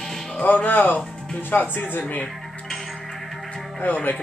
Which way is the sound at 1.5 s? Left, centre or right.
Left.